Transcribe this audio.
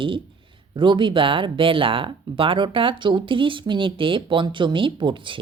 রবিবার বেলা 12টা 34 মিনিটে পঞ্চমী পড়ছে।